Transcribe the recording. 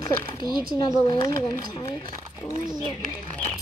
Put beads in a balloon and then tie it.